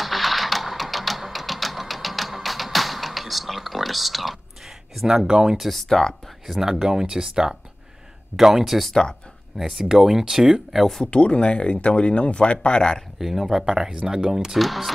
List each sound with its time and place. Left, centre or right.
0.0 s music: centre
5.0 s speech: centre
5.6 s speech: centre
5.9 s speech: centre
6.6 s speech: centre
11.1 s speech: left
13.2 s speech: centre
14.6 s speech: centre